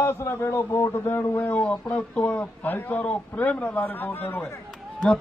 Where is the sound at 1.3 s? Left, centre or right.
Centre.